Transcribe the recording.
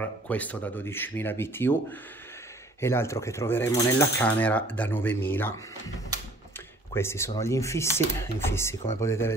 Questo da 12.000 BTU e l'altro che troveremo nella camera da 9.000. Questi sono gli infissi come potete